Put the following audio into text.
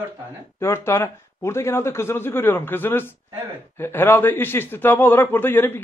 4 tane. 4 tane. Burada genelde kızınızı görüyorum. Kızınız Evet. herhalde iş istihdamı olarak burada yeni bir